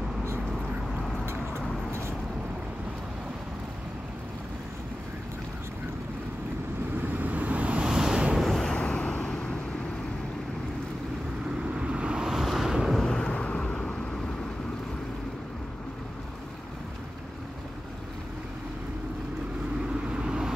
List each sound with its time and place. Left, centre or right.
1.2 s vehicle: right
7.0 s vehicle: right
7.9 s vehicle: centre
8.7 s vehicle: left
11.7 s vehicle: right
12.3 s wind noise: centre
12.9 s vehicle: centre
20.1 s vehicle: centre